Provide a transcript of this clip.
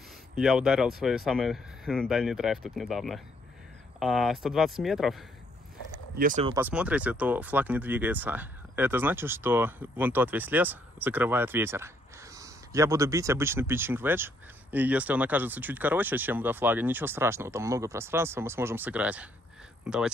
Я ударил свой самый дальний драйв тут недавно. А 120 метров, если вы посмотрите, то флаг не двигается. Это значит, что вон тот весь лес закрывает ветер. Я буду бить обычный pitching wedge, и если он окажется чуть короче, чем до флага, ничего страшного, там много пространства, мы сможем сыграть. Давайте.